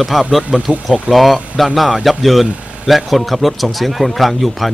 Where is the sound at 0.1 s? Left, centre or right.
Centre.